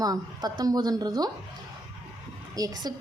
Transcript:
19ன்றதும் எக்ஸுக்கு.